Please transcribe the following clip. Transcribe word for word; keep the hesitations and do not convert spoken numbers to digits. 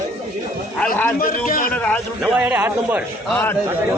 હાલ હાથ જલ્દી ઉતાવળ હાથ. નવા એડે હાથ નંબર. આઠ.